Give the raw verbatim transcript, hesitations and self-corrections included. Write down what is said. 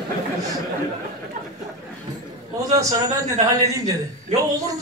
Ondan sonra ben dedi halledeyim dedi. Ya olur mu?